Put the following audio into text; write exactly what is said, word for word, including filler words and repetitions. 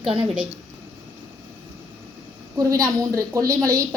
விடை. குருவினா மூன்று. கொல்லிமலையை.